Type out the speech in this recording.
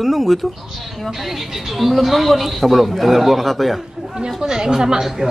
Nunggu itu? Ya, makanya. Belum nunggu nih. Oh, belum, tinggal buang satu ya. Ini aku yang sama.